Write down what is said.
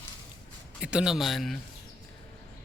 Ito naman,